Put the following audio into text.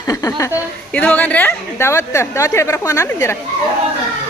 ಇದು ಹೋಗನ್ರಿ, ದಾವತ್ ದಾವತ್ ಹೇಳಿ ಬರಕ್ ಹೋಗೋಣ ಜರ.